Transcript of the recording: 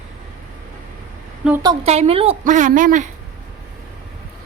หนูตกใจไหมลูก มาหาแม่มา